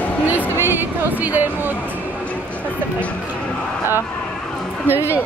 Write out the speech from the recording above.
Nu ska vi ta oss vidare mot Pacific. Ja. Nu är vi.